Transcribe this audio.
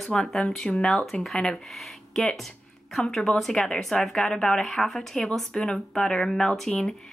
Just want them to melt and kind of get comfortable together. So I've got about a half a tablespoon of butter melting